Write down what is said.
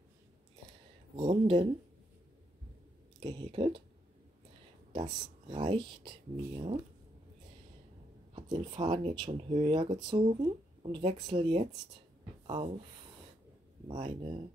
Runden gehäkelt. Das reicht mir. Habe den Faden jetzt schon höher gezogen und wechsle jetzt auf meine